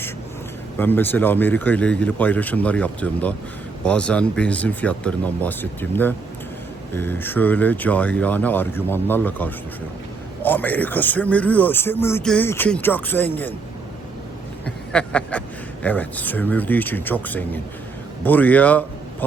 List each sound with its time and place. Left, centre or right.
0.8 s speech: centre
6.9 s speech: centre
14.9 s speech: centre